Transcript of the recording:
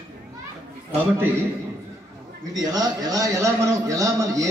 కాబట్టి ఇది ఎలా ఎలా ఎలా మనం ఏ.